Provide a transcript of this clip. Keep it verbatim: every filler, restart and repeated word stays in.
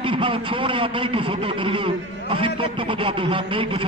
ہاں سوہنیا، نہیں کسے توں ڈریے، اسیں پت پنجابی ہاں، نہیں کسے۔